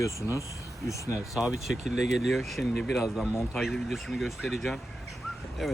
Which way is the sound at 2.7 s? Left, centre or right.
Centre.